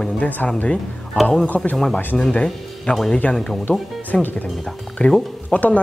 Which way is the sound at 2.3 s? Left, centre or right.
Left.